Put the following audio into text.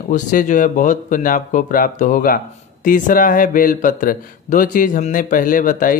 उससे जो है बहुत पुण्य आपको प्राप्त होगा। तीसरा है बेलपत्र। दो चीज़ हमने पहले बताई।